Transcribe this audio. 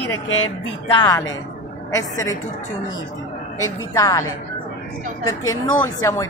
Dire che è vitale essere tutti uniti, è vitale, perché noi siamo i